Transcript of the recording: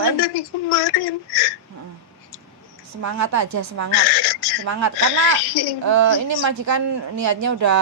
Dari kemarin. Semangat aja, semangat, semangat. Karena ini majikan niatnya udah.